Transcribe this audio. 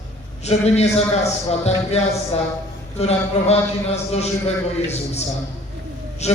Żeby nie zagasła ta gwiazda, która prowadzi nas do żywego Jezusa.